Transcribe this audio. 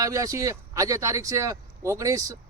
આવ્યા છીએ. આજે તારીખ છે 19.